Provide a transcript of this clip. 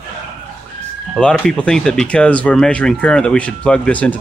A lot of people think that because we're measuring current that we should plug this into